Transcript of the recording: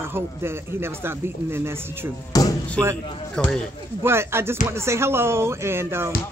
I hope that he never stopped beating, and that's the truth. But go ahead. But I just want to say hello, and.